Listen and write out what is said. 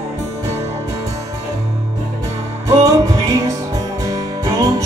Oh, please don't.